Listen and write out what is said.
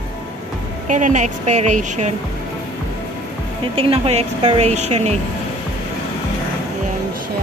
Kailan na expiration? Titingnan ko yung expiration eh. Ayan siya.